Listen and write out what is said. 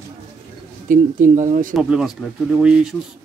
তিনবার প্রবলেম আসলো অ্যাকচুয়ালি ওই ইস্যুস।